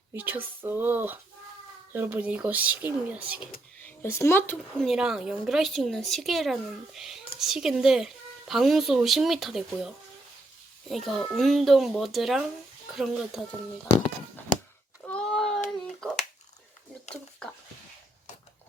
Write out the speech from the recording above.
미쳤어. 여러분, 이거 시계입니다, 시계. 스마트폰이랑 연결할 수 있는 시계라는 시계인데 방수 50m 되고요. 이거 운동 모드랑 그런 거 다 됩니다. 와, 이거 유튜브가.